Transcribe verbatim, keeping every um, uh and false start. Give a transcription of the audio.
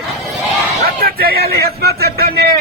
రద్దు చేయాలి ఎస్మా చట్టాన్ని.